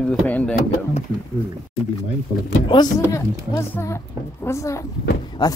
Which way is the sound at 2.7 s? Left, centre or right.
Centre.